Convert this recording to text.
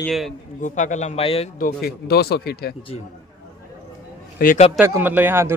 ये गुफा का लंबाई है 200 फीट है। जी। तो ये कब तक मतलब यहाँ?